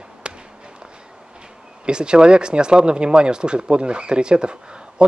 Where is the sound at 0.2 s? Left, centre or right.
Right.